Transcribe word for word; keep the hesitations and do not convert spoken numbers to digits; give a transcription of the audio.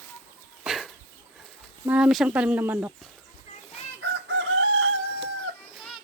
Marami siyang tanim na manok.